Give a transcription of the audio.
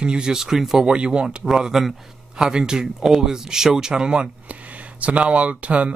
Can use your screen for what you want rather than having to always show channel 1. So now I'll turn